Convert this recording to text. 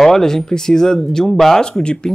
Olha, a gente precisa de um básico de